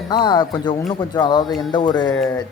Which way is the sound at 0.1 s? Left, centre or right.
Centre.